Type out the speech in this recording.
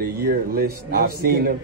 The year list. I've seen them.